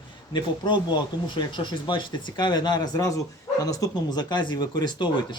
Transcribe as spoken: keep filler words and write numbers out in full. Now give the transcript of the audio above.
Не попробував, тому що якщо щось бачите цікаве, нараз зразу на наступному заказі використовуйте.